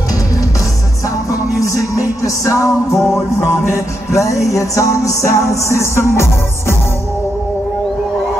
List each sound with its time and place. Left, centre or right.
1.3 s music: left